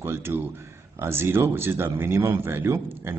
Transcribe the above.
Equal to 0, which is the minimum value, and